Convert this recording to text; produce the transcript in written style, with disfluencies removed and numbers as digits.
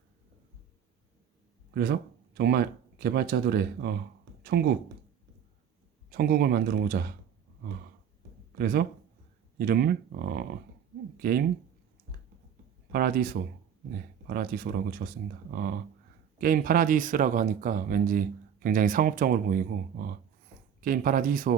그래서 정말 개발자들의 천국을 만들어 보자. 그래서 이름을 게임 파라디소, 네, 파라디소라고 지었습니다. 게임 파라디스라고 하니까 왠지 굉장히 상업적으로 보이고 게임 파라디소.